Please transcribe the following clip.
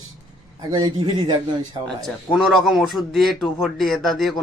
একদম এই ফেলি একদম শ্যাওলা। আচ্ছা, কোনো রকম ওষুধ দিয়ে 2,4-D এটা দিয়ে।